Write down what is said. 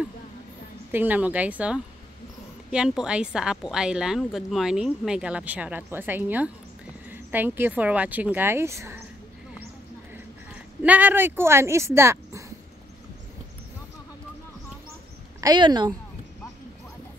Tingnan mo guys, oh. Yan po ay sa Apo Island. Good morning. Mega love shoutout po sa inyo. Thank you for watching, guys. Naaroy kuan isda. Ayun oh.